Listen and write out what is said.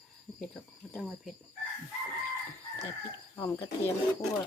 ไม่เผ็ดหรอกไม่ต้องไว้เผ็ด ใส่พริกหอมกระเทียมคั่ว